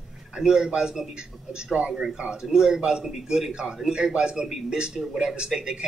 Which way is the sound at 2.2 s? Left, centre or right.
Centre.